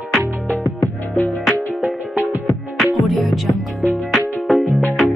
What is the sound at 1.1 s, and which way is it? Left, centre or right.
Music, left.